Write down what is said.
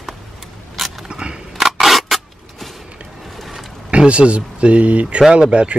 This is the trailer battery.